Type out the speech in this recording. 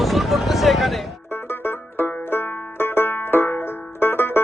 গোসল করতেছে এখানে।